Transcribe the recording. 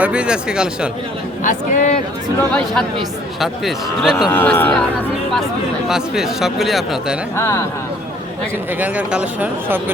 কয় পিস আজকে কালেকশন? আজকে ছিল ভাই 7 পিস। 7 পিস। 5 piece ভাই। 5 পিস, সবগুলি আপনার, তাই না? হ্যাঁ। এখানকার কালেকশন সবগুলি।